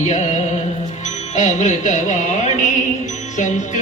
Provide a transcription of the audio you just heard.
Amruthavani.